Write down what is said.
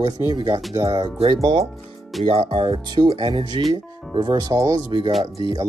With me, we got the Great Ball. We got our 2 energy reverse holos. We got the